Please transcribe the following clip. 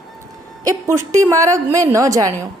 એ પુષ્ટિ માર્ગ મેં ન જાણ્યો.